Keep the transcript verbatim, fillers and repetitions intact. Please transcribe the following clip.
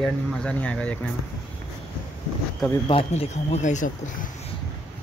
यार नहीं, मज़ा नहीं आएगा देखने में, कभी बाद में दिखाऊंगा गाइस आपको।